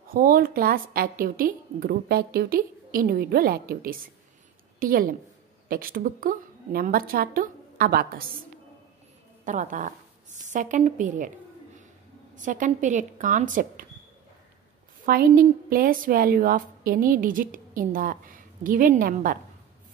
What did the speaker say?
Whole class activity, group activity, individual activities. TLM text book, number chart, abacus. తర్వాత second period. Second period concept, finding place value of any digit in the given number.